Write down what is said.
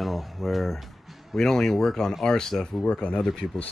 Where we don't only work on our stuff, we work on other people's